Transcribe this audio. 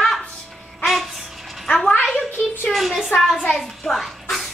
And why you keep shooting missiles at his butt?